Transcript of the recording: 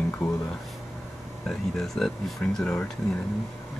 Cool though that he does that. He brings it over to the enemy.